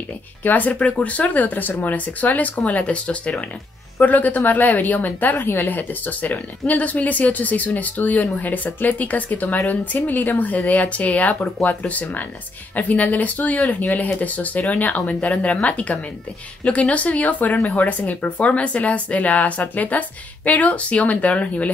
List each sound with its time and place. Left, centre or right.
0.4 s speech: left